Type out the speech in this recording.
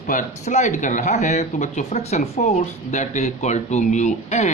पर स्लाइड कर रहा है, तो बच्चों friction force that equal to mu